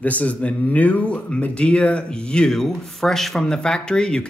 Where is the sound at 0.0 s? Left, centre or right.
Left.